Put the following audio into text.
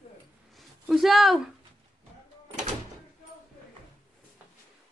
Hoezo?